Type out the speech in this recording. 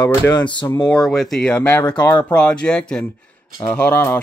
We're doing some more with the Maverick R project, and hold on, I'll